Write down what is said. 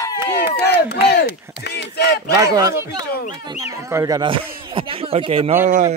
¡Sí se puede! ¡Sí se puede! Va con el ganador. Porque no.